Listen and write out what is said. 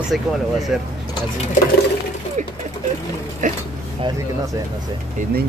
Sé cómo lo voy a hacer. Así que no sé, no sé. El niño.